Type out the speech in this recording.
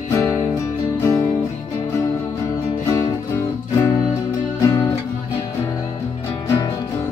(no speech)